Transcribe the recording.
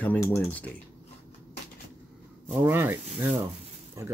Coming Wednesday. All right, now I got